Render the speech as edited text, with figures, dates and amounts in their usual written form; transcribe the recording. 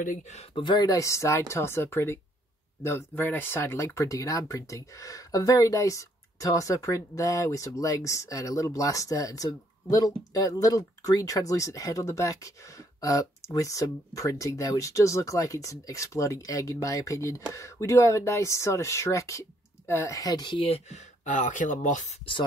But very nice side torso printing. No, very nice side leg printing and arm printing. A very nice torso print there with some legs and a little blaster and some little green translucent head on the back with some printing there, which does look like it's an exploding egg in my opinion. We do have a nice sort of Shrek head here, Killer Moth sort